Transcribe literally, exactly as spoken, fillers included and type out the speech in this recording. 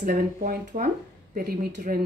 Eleven point one, perimeter and